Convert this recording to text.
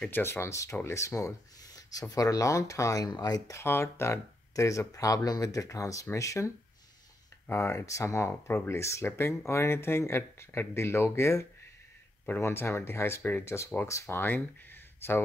It just runs totally smooth. So for a long time, I thought that there is a problem with the transmission. It's somehow probably slipping or anything at the low gear. But once I'm at the high speed, it just works fine. So I